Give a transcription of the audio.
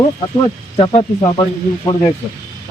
ಅಥವಾ ಚಪಾತಿ ಸಾಂಬಾರು ನೀವು ಕೊಡಬೇಕು.